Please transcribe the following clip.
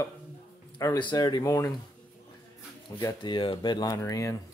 Early Saturday morning, we got the bed liner in.